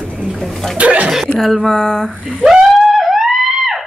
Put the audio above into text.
Calma.